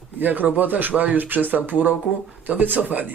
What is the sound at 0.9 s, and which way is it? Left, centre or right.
Speech, right.